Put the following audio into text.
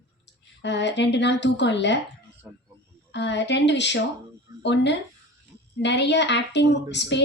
2 நாள் தூக்கம் இல்லை. ரெண்டு விஷயம். ஒன்று, நிறைய ஆக்டிங் ஸ்பேஸ்.